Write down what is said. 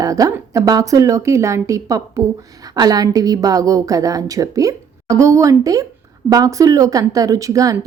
లాగా బాక్సుల్లోకి ఇలాంటి పప్పు అలాంటివి బాగోవు కదా అని చెప్పి, బాగోవు అంటే బాక్సుల్లోకి అంత రుచిగా.